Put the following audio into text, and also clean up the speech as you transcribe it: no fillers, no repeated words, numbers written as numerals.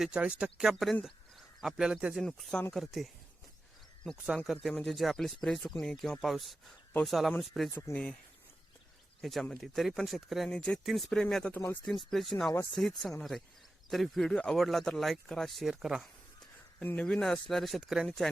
ते 40 टक्क्यापर्यंत आपल्याला त्याचे नुकसान करते. नुकसान करते म्हणजे जे आपले स्प्रे चुकणे किंवा पाऊस पाऊस आला म्हणून स्प्रे चुकणे ह्याच्यामध्ये. तरी पण शेतकऱ्यांनी जे तीन स्प्रे, मी आता तुम्हाला तीन स्प्रेची नावासहित सांगणार आहे. तरी व्हिडिओ आवडला तर लाईक करा, शेअर करा आणि नवीन असणाऱ्या शेतकऱ्यांनी चॅनल.